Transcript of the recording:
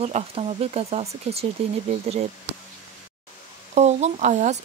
Avtomobil qəzası keçirdiyini bildirib. Oğlum Ayaz.